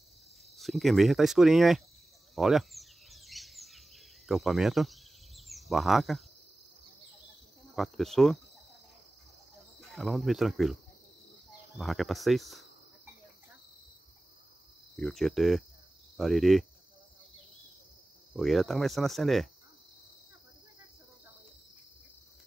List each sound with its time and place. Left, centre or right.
0.6 s speech: centre
2.3 s a sound: centre
7.7 s speech: centre
9.8 s speech: centre
11.8 s speech: centre
15.0 s speech: centre
18.3 s speech: centre